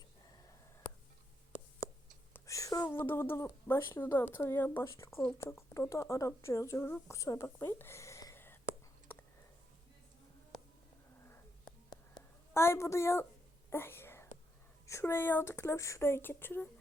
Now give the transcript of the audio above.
Şu vıdı vıdı başlığını atayan başlık olacak. Burada Arapça yazıyorum. Kusura bakmayın. Ay bunu ya... Ay. Şuraya yazdıklarım şuraya geçirin.